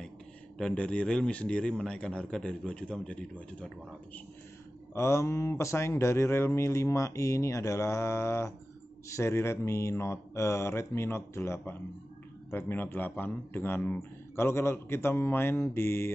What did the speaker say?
Dan dari Realme sendiri menaikkan harga dari 2 juta menjadi 2.200.000. Pesaing dari Realme 5i ini adalah seri Redmi Note 8. Redmi Note 8 dengan kalau kita main di